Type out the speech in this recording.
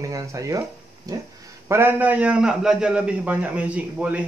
Dengan saya ya. Pada anda yang nak belajar lebih banyak magic, boleh.